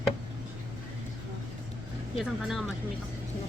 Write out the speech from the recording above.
예상 가능한 맛입니다.